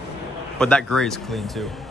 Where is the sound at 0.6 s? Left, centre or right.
Centre.